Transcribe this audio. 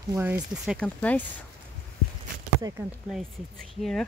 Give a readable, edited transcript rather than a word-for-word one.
Where is the second place? Second place is here.